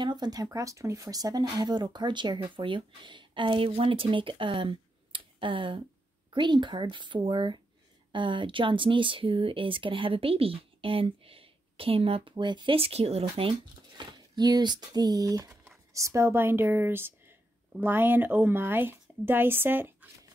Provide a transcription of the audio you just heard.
Channel Funtime Crafts 24/7. I have a little card share here for you. I wanted to make a greeting card for John's niece who is going to have a baby, and came up with this cute little thing. Used the Spellbinders Lion Oh My die set.